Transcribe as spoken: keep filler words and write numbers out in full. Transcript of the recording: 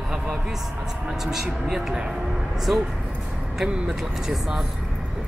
Havabus غتمشي ب مية ليرة. So قمة الاقتصاد.